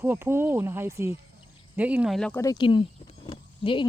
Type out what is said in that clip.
ถั่วพูนะคะ FC เดี๋ยวอีกหน่อยเราก็ได้กิน เดี๋ยวอีก